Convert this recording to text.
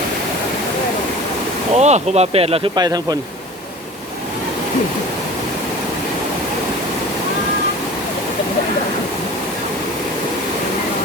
โอ้ ครูบาเป็ดล่ะคือไปทางพุ้น